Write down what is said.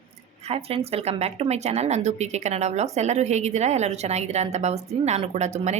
Hi friends, welcome back to my channel Nandu PK Kannada vlogs. ಎಲ್ಲರೂ ಹೇಗಿದ್ದೀರಾ? ಎಲ್ಲರೂ ಚೆನ್ನಾಗಿದ್ದೀರಾ ಅಂತ ಭಾವಿಸ್ತೀನಿ. ನಾನು ಕೂಡ ತುಂಬಾ.